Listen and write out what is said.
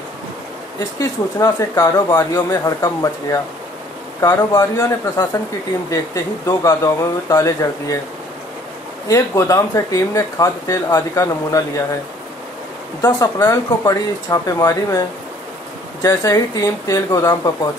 इसकी सूचना से कारोबारियों में हड़कंप मच गया। कारोबारियों ने प्रशासन की टीम देखते ही दो गोदामों में ताले जड़ दिए। एक गोदाम से टीम ने खाद्य तेल आदि का नमूना लिया है। 10 अप्रैल को पड़ी इस छापेमारी में जैसे ही टीम तेल गोदाम पर पहुंची।